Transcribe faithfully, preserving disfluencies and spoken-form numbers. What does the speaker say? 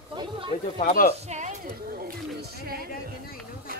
Đây chưa phá bờ.